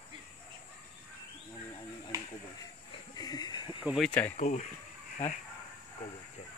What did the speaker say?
Anjing, anjing, anjing koboi. Koboi cai? Koboi. Hah? Koboi cai.